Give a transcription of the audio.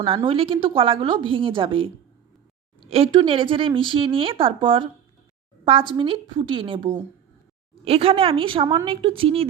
না, নইলে কিন্তু কলাগুলো ভেঙে যাবে। একটু নেড়েচেড়ে মিশিয়ে নিয়ে তারপর 5 মিনিট ফুটিয়ে নেব। এখানে আমি সামান্য একটু চিনি।